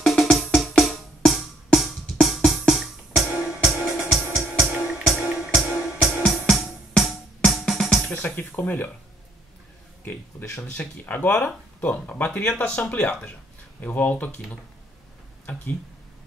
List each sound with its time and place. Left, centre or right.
0.0 s music: centre
8.4 s speech: left
10.7 s speech: left
15.5 s speech: left